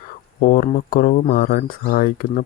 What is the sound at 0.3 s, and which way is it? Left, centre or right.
Speech, left.